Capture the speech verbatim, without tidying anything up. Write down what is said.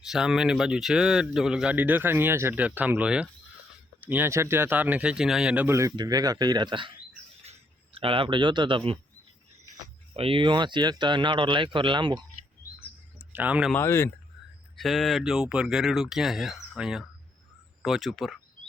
સામેની બાજુ છે જો ઓલી ગાડી દેખાય ને, ત્યાં છે તે થાંભલો છે. ત્યાં છે ત્યાં તારને ખેંચીને અહીંયા ડબલ ભેગા કર્યા હતા. હાલ આપણે જોતા હતા, અહીંયાથી એક નાડો લાખ્યો લાંબો આમને આવીને છે. જો ઉપર ગરીડું ક્યાં છે? અહીંયા ટોચ ઉપર.